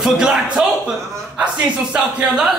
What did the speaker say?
For Glocktober, I seen some South Carolina